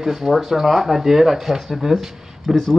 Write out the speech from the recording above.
This works or not, and I did. I tested this, but it's a